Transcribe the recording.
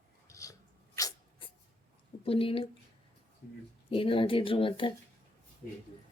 ಅಪ್ಪು, ನೀನು ಏನು ಅಂತಿದ್ರು ಮತ್ತೆ?